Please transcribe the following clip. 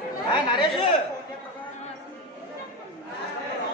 Naresh.